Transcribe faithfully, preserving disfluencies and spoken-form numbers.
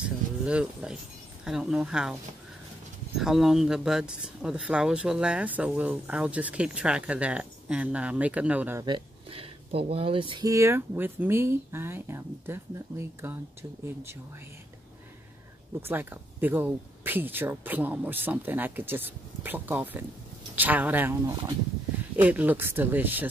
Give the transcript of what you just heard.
Absolutely. I don't know how, how long the buds or the flowers will last, so we'll I'll just keep track of that and, uh, make a note of it. But while it's here with me, I am definitely going to enjoy it. Looks like a big old peach or plum or something I could just pluck off and chow down on. It looks delicious.